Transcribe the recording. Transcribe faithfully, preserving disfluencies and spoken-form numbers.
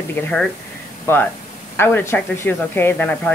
To get hurt, but I would have checked if she was okay. Then I probably.